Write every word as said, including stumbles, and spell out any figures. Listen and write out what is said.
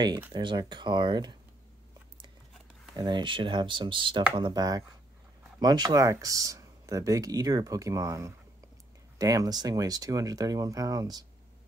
Right, there's our card. And then it should have some stuff on the back. Munchlax, the big eater Pokemon. Damn, this thing weighs two hundred thirty-one pounds.